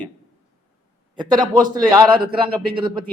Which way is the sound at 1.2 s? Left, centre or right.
Centre.